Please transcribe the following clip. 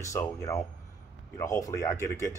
So, you know, hopefully I get a good